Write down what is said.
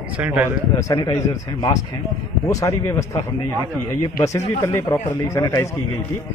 और सैनिटाइजर्स हैं, मास्क हैं, वो सारी व्यवस्था हमने यहाँ की है। ये बसेस भी पहले प्रॉपरली सैनिटाइज की गई थी।